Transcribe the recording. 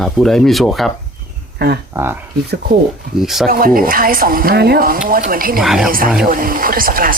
ผู้ใดมีโชคครับ ค่ะ อีกสักครู่ อีกสักครู่ รางวัลเลขท้าย 2 ตัว มาแล้ว งวดวันที่ 1 เมษายน พุทธศักราช